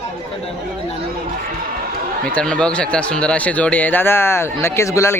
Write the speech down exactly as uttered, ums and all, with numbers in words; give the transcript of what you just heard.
मित्रांनो, बघू शकता, सुंदर अशी जोडी आहे. दादा, नक्कीच गुलाल.